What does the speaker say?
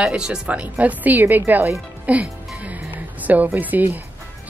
It's just funny. Let's see your big belly. So if we see.